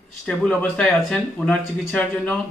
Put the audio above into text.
Stable অবস্থায় আছেন। ওনার চিকিৎসার জন্য।